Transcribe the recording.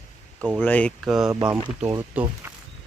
कौला एक बांबू तोडतो.